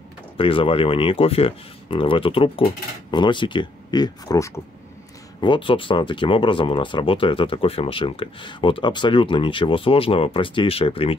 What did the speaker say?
При заваривании кофе в эту трубку, в носики и в кружку. Вот, собственно, таким образом у нас работает эта кофемашинка. Вот абсолютно ничего сложного, простейшая, примитивная.